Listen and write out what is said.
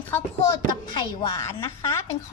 ข้าวโพดกับไผ่หวานนะคะ เป็น